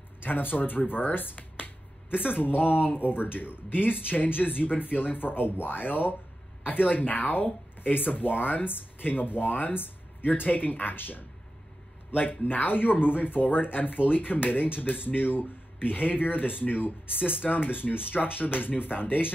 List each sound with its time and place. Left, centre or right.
0.2 s speech: left